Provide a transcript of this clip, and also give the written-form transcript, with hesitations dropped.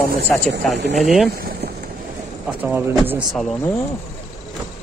Salonunu çəkib təqdim edeyim. Avtomobilimizin salonu.